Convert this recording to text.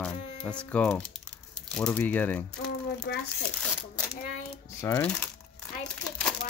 Let's go. What are we getting? A grass type Pokemon. And Sorry? I picked.